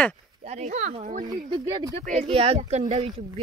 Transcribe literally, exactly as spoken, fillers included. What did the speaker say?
यार एक यार कंडा भी चुभ।